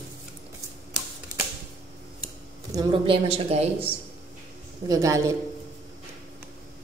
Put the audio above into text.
Nang problema siya, guys. Nagagalit.